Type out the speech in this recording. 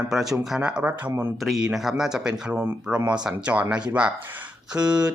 ประชุมคณะรัฐมนตรีนะครับ น่าจะเป็นครมสัญจรนะคิดว่า คือ